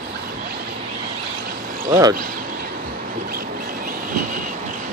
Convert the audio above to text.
Wow.